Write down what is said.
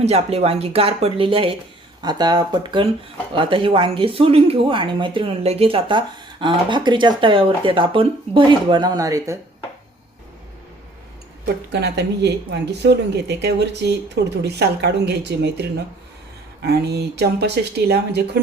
म्हणजे आपले वांगी गार पडलेले आहेत. आता पटकन आता हे वांगे सोलून घेऊ आणि मैत्रिणी लगेच आता भाकरीच्याच तव्यावरती आता आपण भरीत बनवणार आहे. तर पटकन आता मी हे वांगी सोलून घेते. काय वरची थोडी थोडी साल काढून घ्यायची मैत्रिणी. आणि चंपाषष्ठीला म्हणजे.